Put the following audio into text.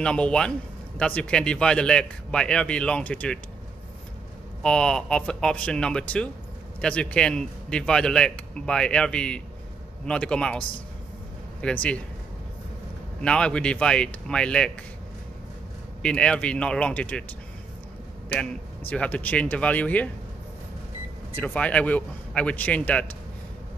Number one, that you can divide the leg by every longitude. Or option number two, that you can divide the leg by every nautical miles. You can see. Now I will divide my leg in every longitude. Then you have to change the value here. 05. I will change that.